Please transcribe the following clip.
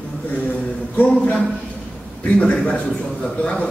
Compra, prima di arrivare sul suo tavolo,